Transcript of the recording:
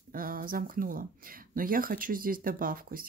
замкнула. Но я хочу здесь добавку.